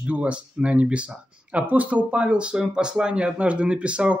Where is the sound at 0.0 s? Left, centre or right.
Right.